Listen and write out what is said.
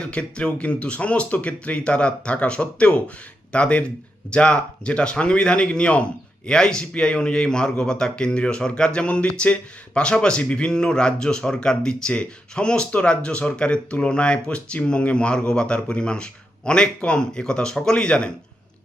ক্ষেত্রেও কিন্তু সমস্ত ক্ষেত্রেই তারা থাকা সত্ত্বেও তাদের যেটা সাংবিধানিক নিয়ম এআইসিপিআই অনুযায়ী মহার্ঘ ভাতা কেন্দ্রীয় সরকার যেমন দিচ্ছে, পাশাপাশি বিভিন্ন রাজ্য সরকার দিচ্ছে। সমস্ত রাজ্য সরকারের তুলনায় পশ্চিমবঙ্গে মহার্ঘ ভাতার পরিমাণ অনেক কম, একথা সকলেই জানেন।